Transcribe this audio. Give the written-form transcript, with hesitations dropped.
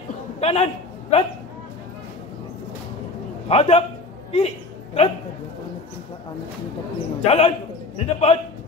Kanan, gerak. Hadap kiri, gerak. Jalan di depan.